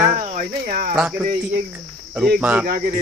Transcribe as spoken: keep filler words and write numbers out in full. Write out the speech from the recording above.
प्राकृतिक रूपमा।